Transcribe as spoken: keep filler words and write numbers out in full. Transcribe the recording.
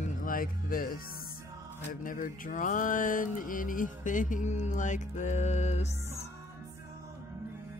Like this. I've never drawn anything like this.